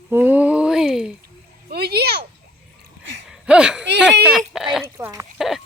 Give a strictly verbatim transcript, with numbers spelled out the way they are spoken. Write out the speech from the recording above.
โอ้ย อุ้ยเยี่ยว ไปดีกว่า